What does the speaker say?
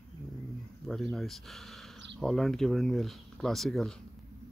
Very nice. Holland की wind mill classical.